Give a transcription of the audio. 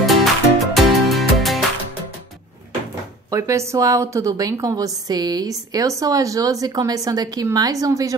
Oi pessoal, tudo bem com vocês? Eu sou a Josi, começando aqui mais um vídeo.